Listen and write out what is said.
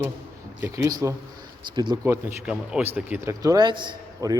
Таке крісло з підлокотничками. Ось такий тракторець.